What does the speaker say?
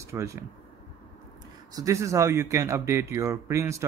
Version. So this is how you can update your preinstalled.